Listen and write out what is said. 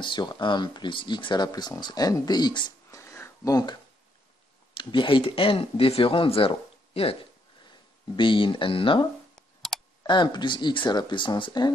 Sur 1 plus x à la puissance n dx. Donc بحيث n différent 0، ياك؟ بين أن 1 plus x à la puissance n.